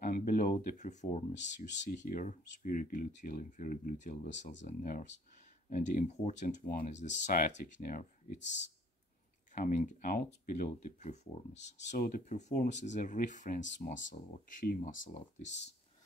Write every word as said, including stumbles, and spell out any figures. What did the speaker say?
And below the piriformis, you see here superior gluteal, inferior gluteal vessels and nerves. And the important one is the sciatic nerve. It's coming out below the piriformis. So the piriformis is a reference muscle or key muscle of this.